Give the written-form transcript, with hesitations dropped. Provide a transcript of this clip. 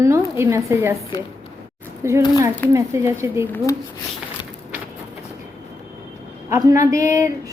এই মেসেজ আসছে। তো চলুন আর কি মেসেজ আছে দেখব। আপনাদের।